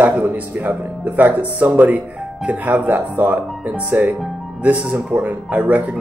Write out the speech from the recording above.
Exactly what needs to be happening. The fact that somebody can have that thought and say, this is important, I recognize.